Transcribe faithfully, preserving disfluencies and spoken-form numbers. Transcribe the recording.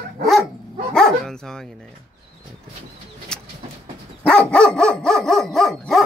그런 상황이네요. 애들.